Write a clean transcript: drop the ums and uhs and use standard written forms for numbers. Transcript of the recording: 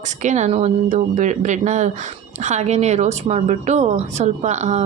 ಬಾಕ್ಸ್ಗೆ ನಾನು ಒಂದು ಬ್ರೆಡ್ನ ಹಾಗೇ ರೋಸ್ಟ್ ಮಾಡಿಬಿಟ್ಟು ಸ್ವಲ್ಪ.